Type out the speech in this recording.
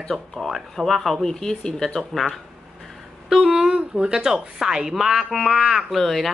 จกก่อน เพราะว่าเขามีที่ซีลกระจกนะ ตุ้มหูกระจกใสมากๆเลยนะ